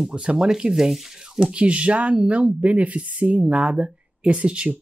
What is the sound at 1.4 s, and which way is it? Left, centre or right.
Speech, right.